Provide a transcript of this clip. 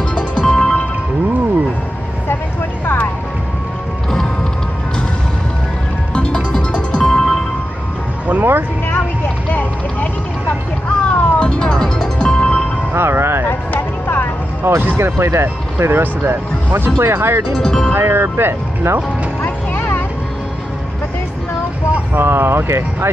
Ooh. 725. One more? So now we get this. If anything comes here, oh, no. All right. 575. Oh, she's gonna play that. Play the rest of that. Why don't you play a higher bet? No? I can, but there's no ball. Oh, okay. I